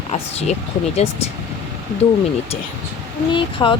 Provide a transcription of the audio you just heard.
আসছি এক্ষুনি, জাস্ট 2 মিনিটে। উনি খাওয়া।